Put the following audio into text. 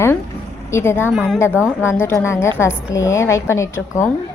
இதுதான் மண்டபம். வந்துட்டோம் நாங்கள். ஃபஸ்ட்லேயே வெயிட் பண்ணிகிட்ருக்கோம்.